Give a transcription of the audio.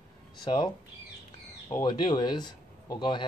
So what we'll do is we'll go ahead.